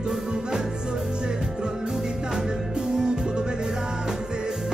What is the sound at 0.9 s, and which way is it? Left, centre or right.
Music, right.